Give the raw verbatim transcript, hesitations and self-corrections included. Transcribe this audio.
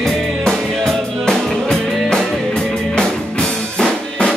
Any other way.